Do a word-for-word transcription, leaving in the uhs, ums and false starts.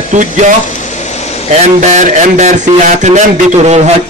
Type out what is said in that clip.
Tudja, ember emberfiát nem bitorolhatja.